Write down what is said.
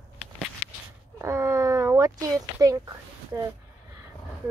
What do you think the